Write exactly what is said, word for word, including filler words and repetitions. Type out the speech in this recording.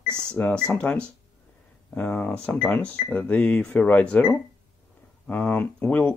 Uh, sometimes, uh, sometimes the Ferrite Zero um, will.